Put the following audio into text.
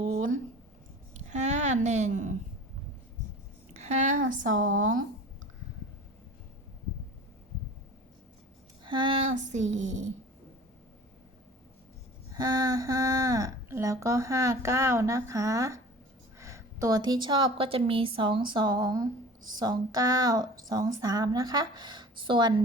0 5 1 5 2 5 4 5 5 แล้วก็ 59 นะคะ ตัวที่ชอบก็จะมี 2 2 2 9 2 3 นะคะ ส่วน